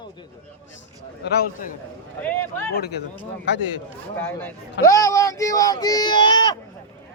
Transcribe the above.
राहुलचं आहे का? बोडक्याचं काय ते? वांगी वांगी.